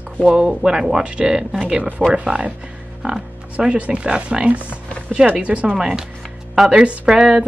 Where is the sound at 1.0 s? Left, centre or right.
Right.